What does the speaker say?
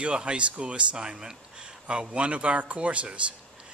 High school assignment, one of our courses.